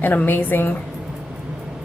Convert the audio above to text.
An amazing